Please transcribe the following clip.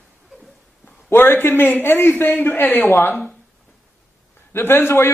Where it can mean anything to anyone. Depends on where you